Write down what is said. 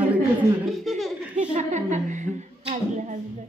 हसलं हसलं.